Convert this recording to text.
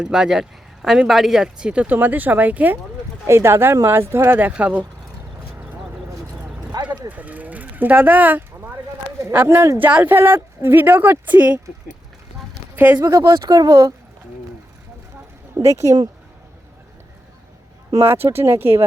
বাজার। আমি বাড়ি যাচ্ছি, তো তোমাদের সবাইকে এই দাদার মাছ ধরা দেখাবো। দাদা, আপনার জাল ফেলা ভিডিও করছি, ফেসবুকে পোস্ট করব। দেখি মাছ ওঠে নাকি এবার।